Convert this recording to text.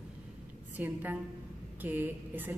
Sientan que es el